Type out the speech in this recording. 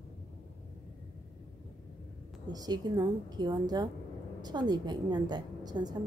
이 시기는 기원전 1200년대,